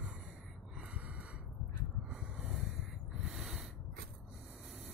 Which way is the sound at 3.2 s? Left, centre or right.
Centre.